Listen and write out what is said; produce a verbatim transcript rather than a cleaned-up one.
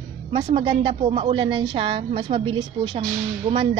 Mas maganda po maulanan siya, mas mabilis po siyang gumanda.